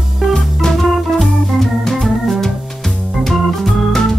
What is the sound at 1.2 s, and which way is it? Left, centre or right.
Organ, centre.